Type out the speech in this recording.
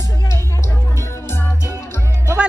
Baba.